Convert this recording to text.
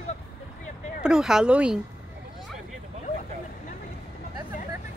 Pro Halloween.